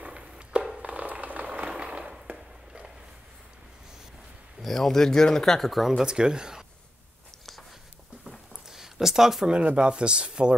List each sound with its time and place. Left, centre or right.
0.0 s a sound: right
4.6 s speech: centre
5.7 s speech: centre
6.0 s speech: right
8.6 s a sound: centre
9.5 s speech: right